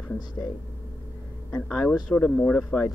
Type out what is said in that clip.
Different state. And I was sort of mortified.